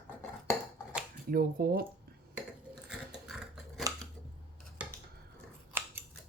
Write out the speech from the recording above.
요거.